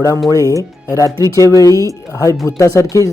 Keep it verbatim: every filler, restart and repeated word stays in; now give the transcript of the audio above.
रोडामुळे रात्रीच्या वेळी हा भूतासारखे.